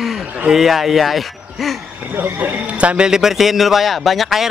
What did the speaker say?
Iya. Sambil dibersihin dulu, Pak ya. Banyak air.